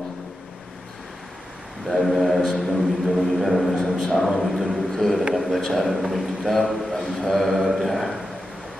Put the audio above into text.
Dan sebelum kita mulakan, sama-sama kita buka dengan bacaan Ummul Kitab Al-Fatihah.